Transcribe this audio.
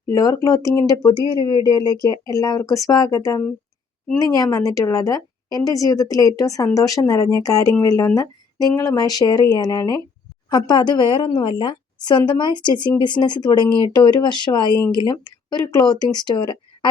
Lore ക്ലോത്തിങ്ങിന്റെ പുതിയൊരു വീഡിയോയിലേക്ക് എല്ലാവർക്കും സ്വാഗതം. ഇന്ന് ഞാൻ വന്നിട്ടുള്ളത് എന്റെ ജീവിതത്തിലെ ഏറ്റവും സന്തോഷം നിറഞ്ഞ കാര്യങ്ങളിലൊന്ന് നിങ്ങളുമായി ഷെയർ ചെയ്യാനാണ്. അപ്പോൾ അത് വേറൊന്നുമല്ല, സ്വന്തമായി സ്റ്റിച്ചിങ് ബിസിനസ് തുടങ്ങിയിട്ട് ഒരു വർഷമായെങ്കിലും ഒരു ക്ലോത്തിങ് സ്റ്റോർ.